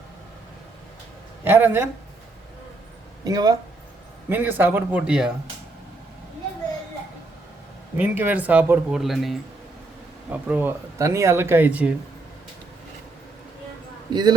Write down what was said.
யார் ரஞ்சன், இங்கே வா. மீனுக்கு சாப்பாடு போட்டியா? மீனுக்கு வேறு சாப்பாடு போடல நீ. அப்புறம் தண்ணி அழுக்காயிடுச்சு. இதில்.